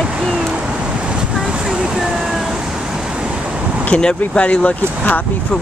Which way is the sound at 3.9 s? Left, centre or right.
Left.